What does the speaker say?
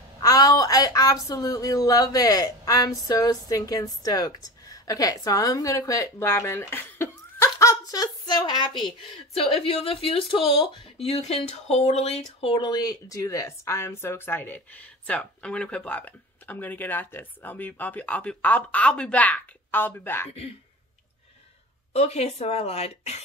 Oh, I absolutely love it. I'm so stinking stoked. Okay, so I'm gonna quit blabbing. I'm just so happy. So if you have a fuse tool, you can totally, totally do this. I am so excited. So I'm gonna quit blabbing. I'm gonna get at this. I'll be back. I'll be back. Okay, so I lied.